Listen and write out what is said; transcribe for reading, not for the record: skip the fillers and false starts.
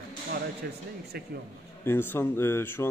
Mağara içerisinde yüksek yoğun var. İnsan şu an.